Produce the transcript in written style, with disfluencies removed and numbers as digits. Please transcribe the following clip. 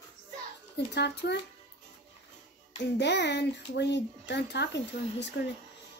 You can talk to him. And then when you're done talking to him, he's gonna